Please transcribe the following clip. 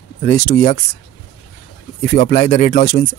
raised to x. If you apply the rate law, students,